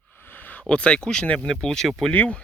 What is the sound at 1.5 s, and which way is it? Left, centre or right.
Speech, centre.